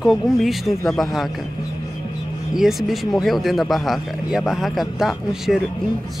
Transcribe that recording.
Ficou algum bicho dentro da barraca. E esse bicho morreu dentro da barraca. E a barraca tá um cheiro